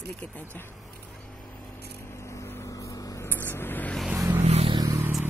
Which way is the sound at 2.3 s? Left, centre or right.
Left.